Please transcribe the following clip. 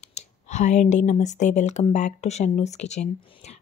Hi అండి, నమస్తే. Welcome back to Shannu's kitchen.